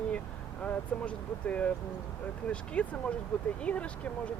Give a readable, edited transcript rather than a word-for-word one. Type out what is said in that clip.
Це можуть бути книжки, це можуть бути іграшки, можуть.